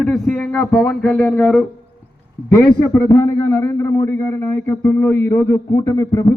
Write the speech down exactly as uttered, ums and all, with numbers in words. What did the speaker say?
సీఎంగా పవన్ కళ్యాణ్ గారు, దేశ ప్రధానిగా నరేంద్ర మోడీ గారి నాయకత్వంలో ఈరోజు కూటమి ప్రభుత్వం.